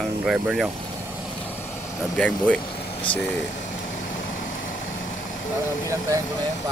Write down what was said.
Ang driver nyo. Nabiyang buhi. Si Parang binantayan ko na yan.